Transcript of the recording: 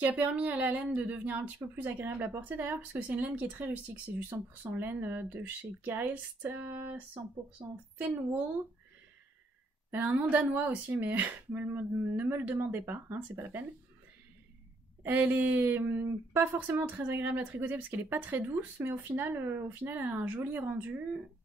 Qui a permis à la laine de devenir un petit peu plus agréable à porter d'ailleurs, parce que c'est une laine qui est très rustique, c'est du 100% laine de chez Geilst, 100% thin wool. Elle a un nom danois aussi, mais ne me le demandez pas, hein, c'est pas la peine. Elle est pas forcément très agréable à tricoter parce qu'elle est pas très douce, mais au final elle a un joli rendu.